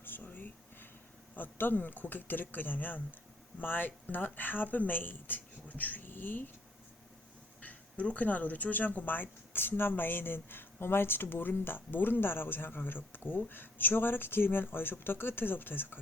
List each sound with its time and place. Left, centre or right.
0.0 s a sound: left
1.4 s speech: left
7.6 s speech: left